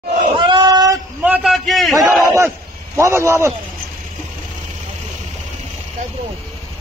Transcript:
भारत माता की। वापस वापस वापस।